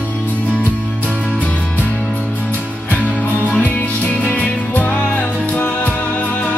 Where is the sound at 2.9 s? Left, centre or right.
Left.